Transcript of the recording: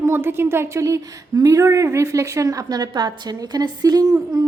মধ্যে কিন্তু actually মিররের reflection আপনারা পাচ্ছেন। এখানে সিলিং।